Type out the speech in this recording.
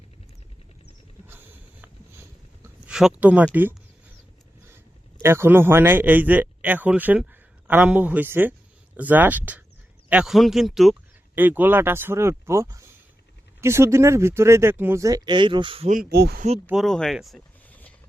শক্ত মাটি এখনো হয় নাই, এই যে এখন সেন আরম্ভ হয়েছে জাস্ট। এখন কিন্তু এই গোলাটা ছড়ে উঠবো। কিছুদিনের ভিতরেই দেখবো যে এই রসুন বহুত বড় হয়ে গেছে।